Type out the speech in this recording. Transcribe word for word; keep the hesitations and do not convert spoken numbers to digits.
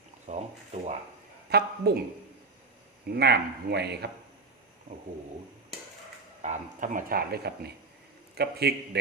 สองตัวผักบุ้ง น้ำห่วยครับ โอ้โห ตามธรรมชาติเลยครับนี่ กับพริกแด